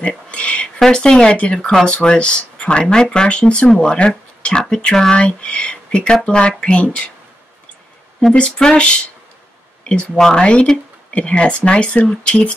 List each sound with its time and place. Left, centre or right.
0.3 s a sound: centre
0.7 s speech: centre
8.5 s speech: centre